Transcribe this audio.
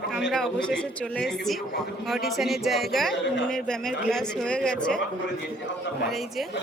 আমরা অবশেষে চলে এসেছি অডিশনের জায়গা। মুনের ব্যায়ামের ক্লাস হয়ে গেছে। আর এই যে।